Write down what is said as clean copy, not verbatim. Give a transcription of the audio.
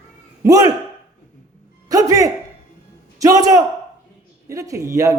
물! 커피! 적어줘! 이렇게 이야기.